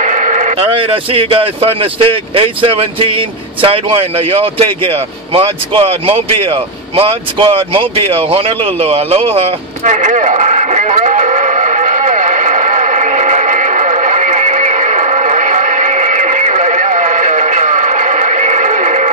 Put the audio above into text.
All right, I see you guys, Thunderstick, 817, Sidewinder. Y'all take care. Mod Squad Mobile, Mod Squad Mobile, Honolulu, aloha.